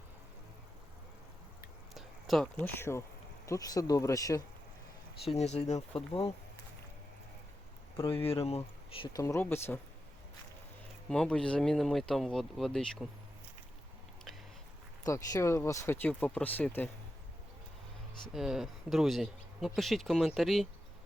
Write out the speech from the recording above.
Так, ну що, тут все добре. Ще сьогодні зайдемо в підвал. Провіримо, що там робиться. Мабуть, замінимо і там водичку. Так, що я вас хотів попросити. Друзі, ну пишіть коментарі.